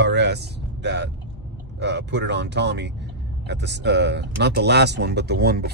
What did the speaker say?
RS that put it on Tommy at the, not the last one, but the one before.